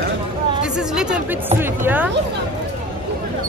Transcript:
This is little bit sweet, yeah?